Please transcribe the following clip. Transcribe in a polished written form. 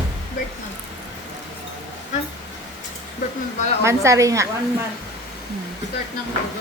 Birth month. Ah? Birth month pala. Mansari nga. 1 month. Start ng August.